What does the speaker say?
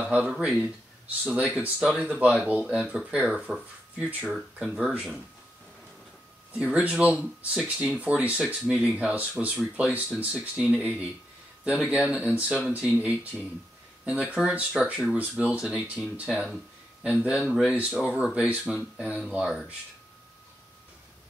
How to read so they could study the Bible and prepare for future conversion. The original 1646 meetinghouse was replaced in 1680, then again in 1718, and the current structure was built in 1810 and then raised over a basement and enlarged.